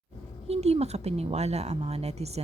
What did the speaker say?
Hindi makapaniwala ang mga netizen.